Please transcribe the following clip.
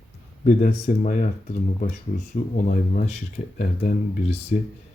Bedel sermaye arttırımı başvurusu onaylanan şirketlerden birisi.